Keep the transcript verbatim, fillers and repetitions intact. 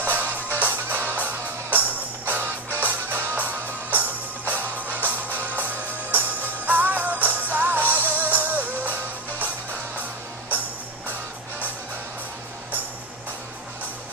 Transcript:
Eye of the tiger.